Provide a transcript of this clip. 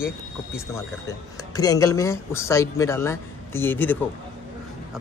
ये कुप्पी इस्तेमाल करते हैं। फिर एंगल में है उस साइड में डालना है, तो ये भी देखो। अब।